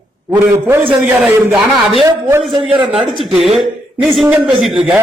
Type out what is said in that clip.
ஒரு போலீஸ் அதிகாரியா இருந்து, ஆனா அதே போலீஸ் அதிகாரி நடிச்சுட்டு நீ சிங்கம் பேசிட்டு இருக்க.